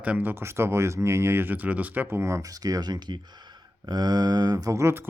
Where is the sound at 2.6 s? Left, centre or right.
Right.